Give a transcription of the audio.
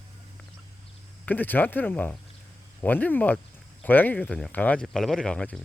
근데 저한테는 막 완전 막 고양이거든요. 강아지, 발바리 강아지입니다.